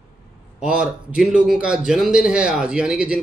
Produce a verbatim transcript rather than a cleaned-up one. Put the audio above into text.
और जिन लोगों का जन्मदिन है आज, यानी कि जिन।